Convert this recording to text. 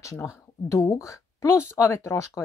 Dug plus ove troškove.